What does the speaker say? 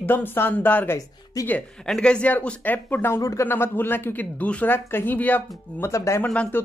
एकदम शानदार गाइस, ठीक है। एंड गाइस यार उस ऐप को डाउनलोड करना मत भूलना, क्योंकि दूसरा कहीं भी आप मतलब डायमंड मांगते हो।